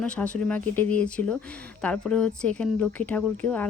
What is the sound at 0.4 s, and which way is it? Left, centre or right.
Speech, centre.